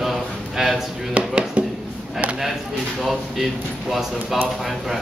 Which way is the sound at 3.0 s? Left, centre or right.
Centre.